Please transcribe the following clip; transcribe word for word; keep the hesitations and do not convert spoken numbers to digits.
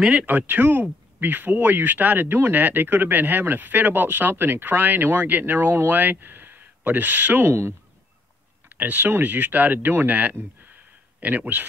Minute or two before you started doing that, they could have been having a fit about something and crying and weren't getting their own way. But as soon, as soon as you started doing that and, and it was